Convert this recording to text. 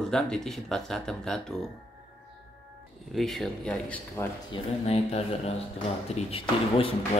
Сдан в 2020 году. Вышел я из квартиры на этаже раз, два, три, четыре, восемь.